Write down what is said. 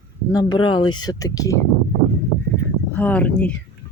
Набралися такі гарні.